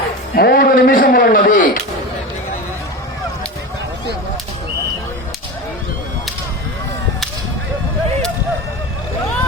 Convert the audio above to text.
3 నిమిషములున్నది.